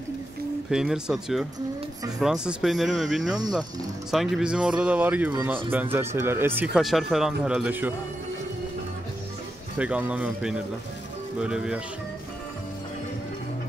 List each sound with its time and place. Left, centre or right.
0.7 s speech: centre
9.8 s speech: centre